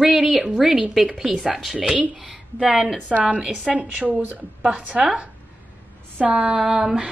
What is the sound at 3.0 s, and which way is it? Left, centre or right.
Speech, right.